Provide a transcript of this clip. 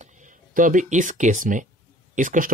तो अभी इस केस में इसका।